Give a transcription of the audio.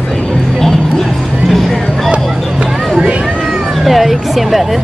There, you can see them better.